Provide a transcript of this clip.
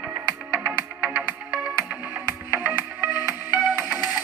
(no speech)